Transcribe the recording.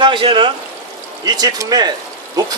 평상시에는 이 제품의 높은